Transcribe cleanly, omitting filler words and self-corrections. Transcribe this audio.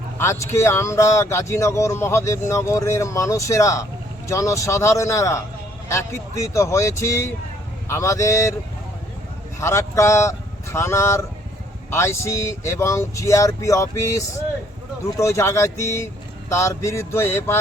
আজকে আমরা গাজীনগর মহাদেবনগরের মানুষেরা, জনসাধারণেরা একত্রিত হয়েছি। আমাদের ফারাক্কা থানার আইসি এবং জিআরপি অফিস দুটো জায়গাতেই তার বিরুদ্ধে।